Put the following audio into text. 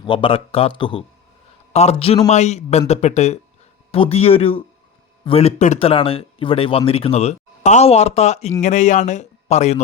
വബറകാതുഹു. അർജുനുമായി ബന്ധപ്പെട്ട് പുതിയൊരു വെളിപ്പെടുത്തലാണ് ഇവിടെ വന്നിരിക്കുന്നത്. ആ വാർത്ത ഇങ്ങനെയാണ് പറയുന്നത്.